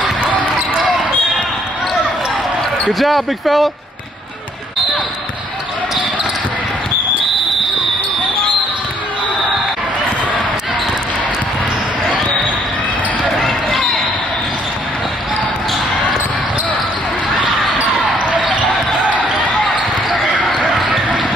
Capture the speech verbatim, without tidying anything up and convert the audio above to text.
Good job, big fella.